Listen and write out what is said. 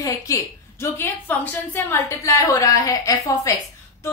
है k, जो कि एक फंक्शन से मल्टीप्लाई हो रहा है f of x. तो।